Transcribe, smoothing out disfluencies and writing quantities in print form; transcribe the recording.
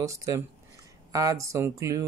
Just add some glue.